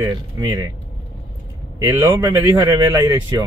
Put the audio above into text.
Mire, el hombre me dijo al revés la dirección.